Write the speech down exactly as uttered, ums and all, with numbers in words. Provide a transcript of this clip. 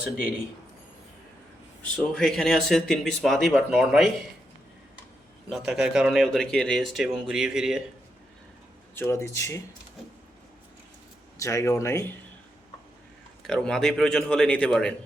Teddy. So এখানে আছে তিন পিস মাদি, বাট নর নাই। না থাকার কারণে ওদেরকে রেস্ট এবং ঘুরিয়ে ফিরিয়ে জোড়া দিচ্ছি, জায়গাও নাই। কারো মাদি প্রয়োজন হলে নিতে পারেন।